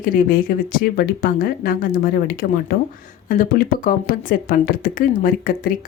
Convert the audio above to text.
வேக வச்சு வடிப்பாங்க. நாங்கள் அந்த மாதிரி வடிக்க மாட்டோம். அந்த புளிப்பை காம்பன்சேட் பண்ணுறதுக்கு இந்த மாதிரி கத்திரிக்காய்.